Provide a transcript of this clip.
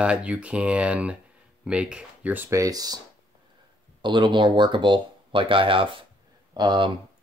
That you can make your space a little more workable, like I have.